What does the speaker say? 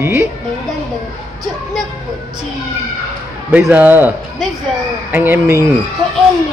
Đến đang đứng trước nước của chị. Bây giờ anh em mình.